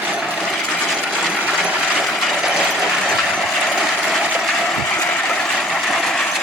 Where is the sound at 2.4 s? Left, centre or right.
Centre.